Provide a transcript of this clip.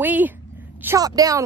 We chopped down